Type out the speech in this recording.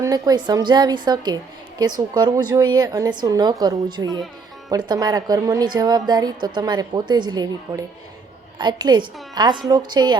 તમને કોઈ સમજાવી શકે કે શું કરવું જોઈએ અને શું ન કરવું જોઈએ, પણ તમારા કર્મની જવાબદારી તો તમારે પોતે જ લેવી પડે. એટલે જ આ શ્લોક છે એ.